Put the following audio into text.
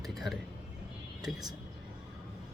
হারে, ঠিক আছে।